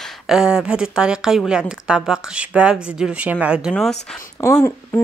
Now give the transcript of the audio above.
بهذه الطريقة يولي عندك طبق شباب، زيدوا له شوية معدنوس.